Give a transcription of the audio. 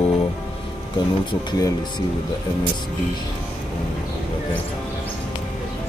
You can also clearly see with the MSD over there.